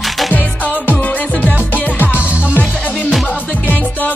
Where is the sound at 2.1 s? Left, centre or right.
Right.